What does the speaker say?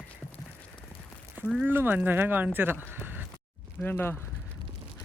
Full മഞ്ഞ. ഞാൻ കാണിച്ചു തരാം. ഇത് കണ്ടോ?